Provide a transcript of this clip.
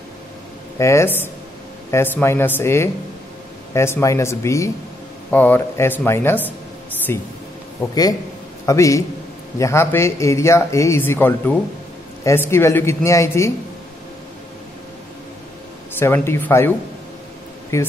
S, S minus A, S minus B और S minus सी। Okay, अभी यहाँ पे area A is equal to S की value कितनी आई थी 75, फिर।